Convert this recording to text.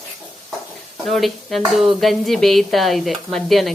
ನೋಡಿ, ನಂದು ಗಂಜಿ ಬೇಯ್ತಾ ಇದೆ ಮಧ್ಯಾಹ್ನ.